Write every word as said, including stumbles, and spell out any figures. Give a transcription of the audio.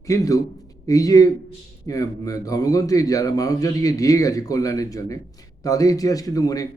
কিন্তু এই যে ধর্মগ্রন্থে যারা মানবজাতিকে দিয়ে গেছে কল্যাণের জন্যে, তাদের ইতিহাস কিন্তু মনে।